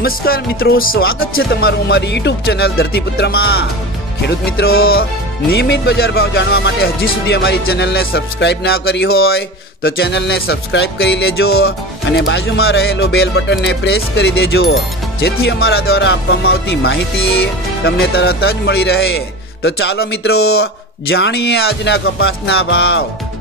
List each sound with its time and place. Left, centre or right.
0.0 s speech: left
4.3 s music: left
5.5 s speech: left